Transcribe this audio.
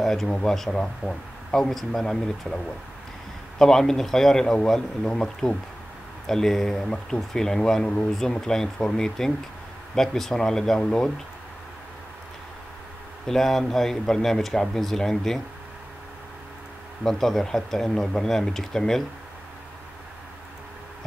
اجي مباشرة هون، أو مثل ما أنا عملت في الأول. طبعا من الخيار الأول اللي هو مكتوب، اللي مكتوب فيه العنوان اللي هو Zoom Client for Meeting، بكبس هون على download. الآن هاي البرنامج قاعد بينزل عندي، بنتظر حتى انه البرنامج يكتمل.